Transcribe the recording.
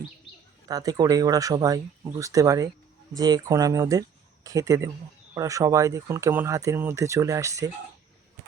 তাতে করে ওরা সবাই বুঝতে পারে যে এখন আমি ওদের খেতে দেব। ওরা সবাই দেখুন কেমন হাতের মধ্যে চলে আসছে।